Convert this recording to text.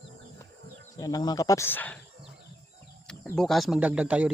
Yan lang mga kapaps. Bukas magdagdag tayo.